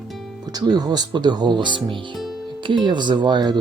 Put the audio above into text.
Почуй, Господи, голос мій, який я взиваю до.